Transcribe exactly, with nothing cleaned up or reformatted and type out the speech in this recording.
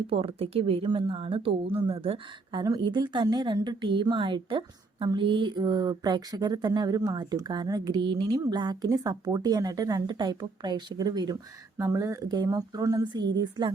പുറത്തേക്ക് വരുമെന്നാണ് തോന്നുന്നത്. കാരണം ഇതിൽ തന്നെ രണ്ട് ടീമായിട്ട് നമ്മൾ ഈ പ്രേക്ഷകരെ തന്നെ അവർ മാറ്റും. കാരണം ഗ്രീനിനെയും ബ്ലാക്കിനെയും സപ്പോർട്ട് ചെയ്യാനായിട്ട് രണ്ട് ടൈപ്പ് ഓഫ് പ്രേക്ഷകർ വരും. നമ്മൾ game of throne എന്ന സീരീസിൽ.